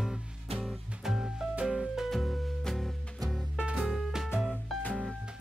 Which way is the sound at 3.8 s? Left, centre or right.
Centre.